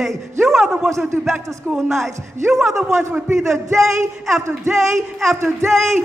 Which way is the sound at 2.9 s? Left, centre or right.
Right.